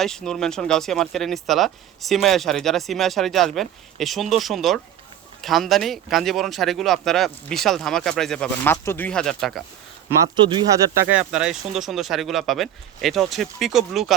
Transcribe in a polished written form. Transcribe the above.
নূর mansion Gausia মার্কেটের নিচতলা, সিমায়া শাড়ি। যারা সিমায়া শাড়িতে আসবেন, এই সুন্দর সুন্দর খানদানি কাঞ্জিভরম শাড়িগুলো আপনারা বিশাল ধামাকা প্রাইজে পাবেন মাত্র 2000 টাকা। মাত্র 2000 টাকায় আপনারা এই সুন্দর সুন্দর শাড়িগুলো পাবেন। এটা হচ্ছে পিকো ব্লু।